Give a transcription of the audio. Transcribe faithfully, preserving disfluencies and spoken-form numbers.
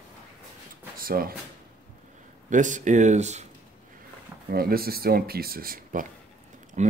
So this is, well, this is still in pieces, but I'm